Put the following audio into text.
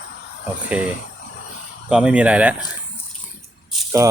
โอเค ก็ไม่มีอะไรแล้ว ก็